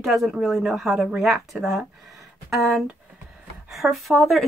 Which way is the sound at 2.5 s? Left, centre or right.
Centre.